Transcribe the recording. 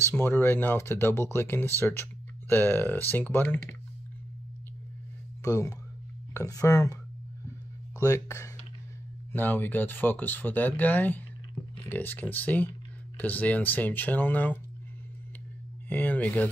This motor right now, after double clicking the search, the sync button, boom, confirm, click. Now we got focus for that guy. You guys can see, because they're on the same channel now. And we got